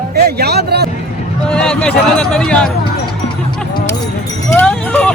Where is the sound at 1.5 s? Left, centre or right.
Centre.